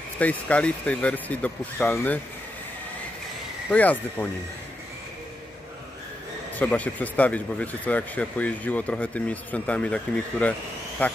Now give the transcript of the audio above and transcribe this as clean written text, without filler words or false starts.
W tej skali, w tej wersji dopuszczalny do jazdy po nim. Trzeba się przestawić, bo wiecie co, jak się pojeździło trochę tymi sprzętami takimi, które tak